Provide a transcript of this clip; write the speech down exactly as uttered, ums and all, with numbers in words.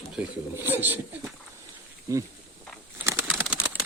Peki oğlum. Teşekkür. Hı.